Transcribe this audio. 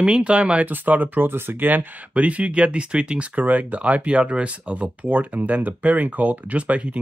The meantime, I had to start the process again, but if you get these three things correct, the IP address of the port and then the pairing code, just by hitting